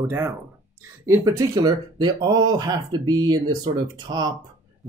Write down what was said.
Down. In particular, they all have to be in this sort of top